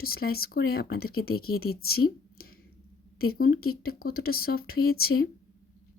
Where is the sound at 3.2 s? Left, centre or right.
Left.